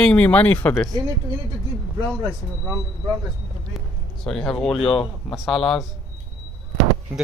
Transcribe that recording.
Paying me money for this. You need to give brown rice, you know, brown rice. So you have all your masalas.